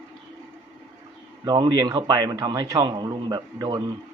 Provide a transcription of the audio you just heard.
ร้องเรียนเข้าไปมันทำให้ช่องของลุงแบบโดน